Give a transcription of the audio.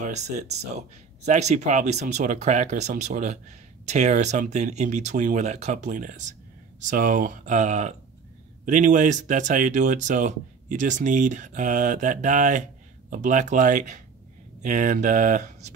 Sits. So it's actually probably some sort of crack or some sort of tear or something in between where that coupling is. So, but anyways, that's how you do it. So you just need that die, a black light, and